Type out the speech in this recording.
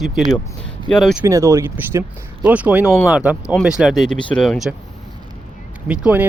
Gidip geliyor. Bir ara 3000'e doğru gitmiştim. Dogecoin 10'larda, 15'lerdeydi bir süre önce. Bitcoin.